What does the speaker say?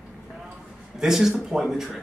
This is the point in the trick.